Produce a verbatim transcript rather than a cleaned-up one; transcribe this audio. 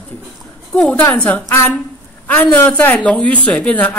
固氮成氨，氨呢再溶于水变成。